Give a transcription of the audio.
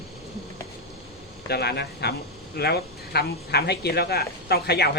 จารันนะทำแล้วทำให้กินแล้วก็ต้องเขย่าให้